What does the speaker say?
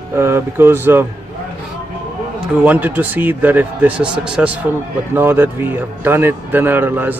Because we wanted to see that if this is successful, but now that we have done it, then I realize.